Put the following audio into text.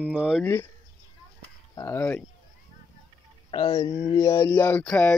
मोर और ये।